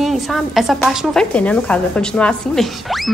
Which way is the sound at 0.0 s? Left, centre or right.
Centre.